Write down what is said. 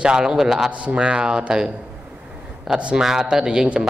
យល់ហ្នឹងវាល្អិតស្មើទៅ អត់ស្មើទៅដែលយើងចម្